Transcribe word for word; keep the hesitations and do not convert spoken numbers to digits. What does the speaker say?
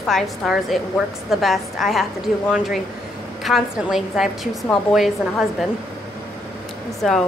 Five stars. It works the best. I have to do laundry constantly because I have two small boys and a husband. So.